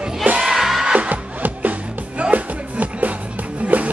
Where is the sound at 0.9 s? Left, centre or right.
Right.